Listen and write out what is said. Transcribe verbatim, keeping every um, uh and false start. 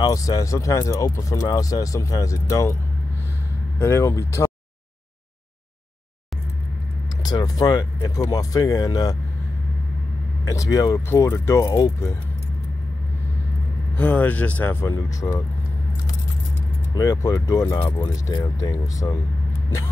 Outside. Sometimes it opens from the outside, sometimes it don't. And they're gonna be tough to the front and put my finger in there and to be able to pull the door open. Uh, it's just time for a new truck. Maybe I put a doorknob on this damn thing or something.